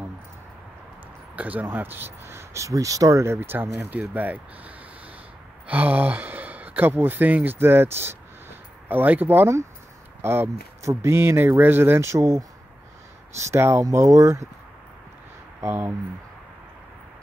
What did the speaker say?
Because I don't have to restart it every time I empty the bag. A couple of things that I like about them. For being a residential style mower,